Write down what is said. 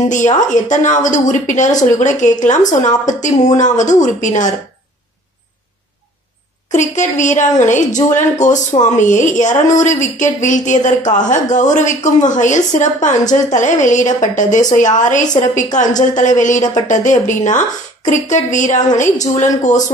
India எத்தனாவது உறுப்பினர் சொல்லி கூட கேட்கலாம். ஸோ 43வது உறுப்பினர். கிரிக்கெட் வீராங்கனை ஜூலன் கோஸ்வாமியை 200 விக்கெட் வீழ்த்தியதற்காக கௌரவிக்கும் வகையில் சிறப்பு அஞ்சல் தலை வெளியிடப்பட்டது. ஸோ யாரை சிறப்பிக்க அஞ்சல் தலை வெளியிடப்பட்டது அப்படின்னா கிரிக்கெட் வீராங்கனை ஜூலன்.